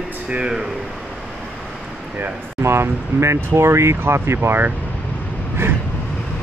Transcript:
Two. Yes. Mom, Mentori Coffee Bar.